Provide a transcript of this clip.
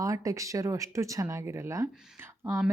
ಆ ಟೆಕ್ಸ್ಚರು ಅಷ್ಟು ಚೆನ್ನಾಗಿರಲ್ಲ. ಆಮೇಲೆ.